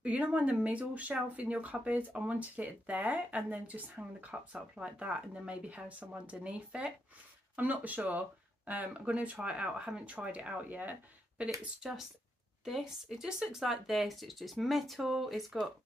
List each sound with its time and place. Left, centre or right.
0.0 s speech: centre
11.8 s speech: centre